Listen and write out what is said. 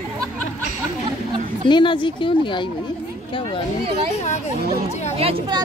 नीना जी क्यों नहीं आई हुई, क्या हुआ?